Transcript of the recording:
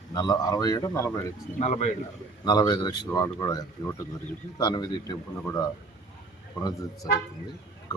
67, 47 వచ్చింది, 45 లక్షలు వాళ్ళు కూడా ఇవ్వటం జరిగింది. దాని మీద ఈ టెంపుల్ని కూడా పునరుద్ధరించడం జరుగుతుంది.